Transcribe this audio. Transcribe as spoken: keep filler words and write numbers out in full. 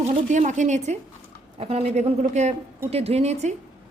হলুদ দিয়ে মাখিয়ে নিয়েছি। এখন আমি বেগুনগুলোকে কুটে ধুয়ে নিয়েছি।